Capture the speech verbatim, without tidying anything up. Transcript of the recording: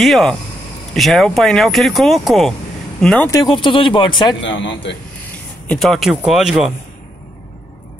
Aqui, ó, já é o painel que ele colocou. Não tem o computador de bordo, certo? Não, não tem. Então aqui o código, ó.